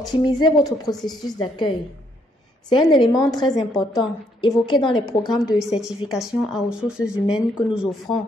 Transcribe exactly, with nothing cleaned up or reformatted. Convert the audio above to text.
Optimisez votre processus d'accueil. C'est un élément très important évoqué dans les programmes de certification en ressources humaines que nous offrons.